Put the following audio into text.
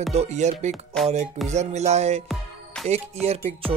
दो year pick और एक ट्वीज़र मिला है। एक ईयर पिक।